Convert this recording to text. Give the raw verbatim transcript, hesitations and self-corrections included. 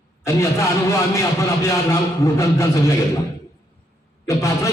आणि याचा अनुभव आम्ही आपण आपल्या नाव नूतन विधानसभेला घेतला. त्या पाचवा.